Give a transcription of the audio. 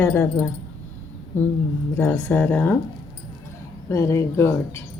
రాసారా? Very good.